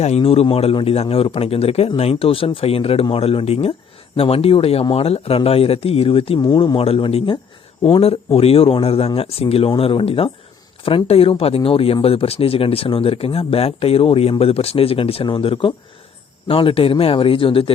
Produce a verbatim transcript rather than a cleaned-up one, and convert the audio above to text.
ஐநூறு மாடல் வண்டி தாங்க விற்பனைக்கு வந்திருக்கு. Nine thousand five hundred model வண்டிங்க. இந்த வண்டியுடைய மாடல் ரெண்டாயிரத்தி இருபத்தி மூணு மாடல் வண்டிங்க. ஓனர் ஒரே ஒரு ஓனர் தாங்க. சிங்கிள் ஓனர் வண்டி தான். ஃப்ரண்ட் டயரும் பார்த்தீங்கன்னா ஒரு எண்பது பர்சன்டேஜ் கண்டிஷன் வந்திருக்குங்க. பேக் டயரும் ஒரு எண்பது பர்சன்டேஜ் கண்டிஷன் வந்திருக்கும். நாலு டயருமே ஆவரேஜ் வந்து.